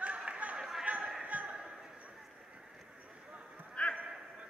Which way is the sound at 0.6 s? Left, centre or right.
Centre.